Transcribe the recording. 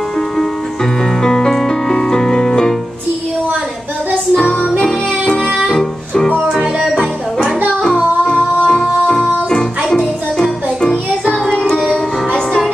Do you wanna build a snowman or ride a bike around the halls? I think the company is overdue. I started.